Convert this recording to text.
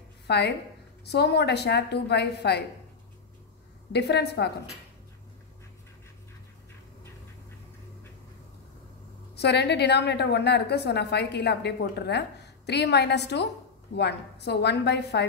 5, சோமோட share 2 by 5. Difference பார்க்கணும். So ரெண்டு denominator ஒன்றா இருக்குது. ஸோ நான் 5 கீழே அப்படியே போட்டுடுறேன். 3 minus 2 1. So 1 by 5.